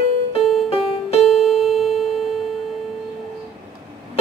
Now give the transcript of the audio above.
(no speech)